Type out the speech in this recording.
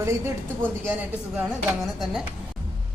ഇത് എടുത്ത് പൊന്തിക്കാനായിട്ട് സുഖമാണ്. ഇതങ്ങനെ തന്നെ.